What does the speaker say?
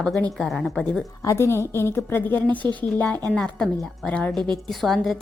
അവഗണിക്കാറാണ് പതിവ്. അതിന് എനിക്ക് പ്രതികരണശേഷിയില്ല എന്നർത്ഥമില്ല. ഒരാളുടെ വ്യക്തി സ്വാതന്ത്ര്യത്തെ.